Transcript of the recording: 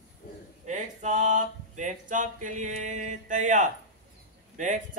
एक साथ बैक चाप के लिए तैयार। बैक।